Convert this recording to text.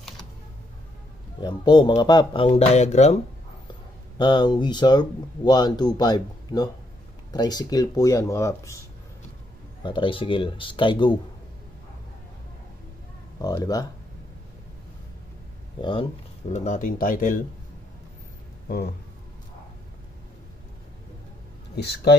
Yan po mga pap, ang diagram ng Wizard 125, no? Tricycle po yan mga paps. Tricycle Skygo. O, di ba? Yan, sulat natin title. Sky.